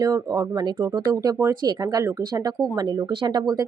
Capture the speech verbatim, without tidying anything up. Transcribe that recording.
মানে টোটোতে উঠে পড়েছি। এখানকার লোকেশানটা খুব মানে লোকেশানটা বলতে।